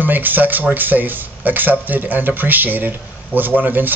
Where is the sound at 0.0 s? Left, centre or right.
Right.